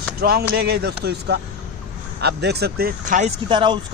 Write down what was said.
Strong leg है दोस्तों इसका, आप देख सकते हैं थाइस की तरह उसका।